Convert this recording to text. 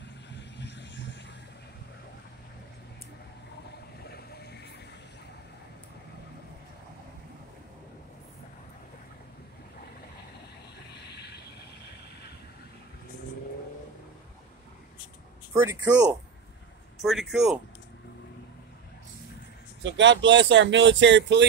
Pretty cool. Pretty cool. So God bless our military police.